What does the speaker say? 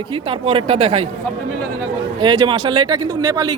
দেখি তারপরেরটা দেখাই। এই যে মাশাআল্লাহ, এটা কিন্তু নেপালি।